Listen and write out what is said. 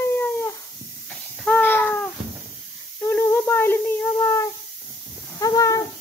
ꯅꯨꯅꯨ, ꯕꯥꯏ ꯕꯥꯏ, ꯂꯤꯅꯤ, ꯕꯥꯏ ꯕꯥꯏ꯫ ꯕꯥꯏ ꯕꯥꯏ꯫